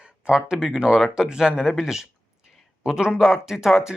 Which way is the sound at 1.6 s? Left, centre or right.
Centre.